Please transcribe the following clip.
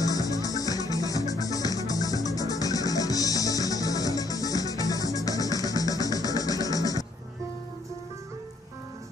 (no speech)